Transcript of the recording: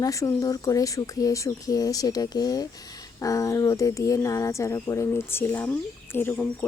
আমরা সুন্দর করে শুকিয়ে শুকিয়ে সেটাকে রোদে দিয়ে নাড়াচাড়া করে নিচ্ছিলাম এরকম।